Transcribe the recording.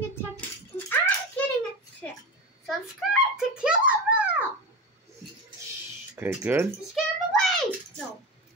A tip, and I'm getting a tip. Subscribe to kill them all. Okay, good. Scare them away. No.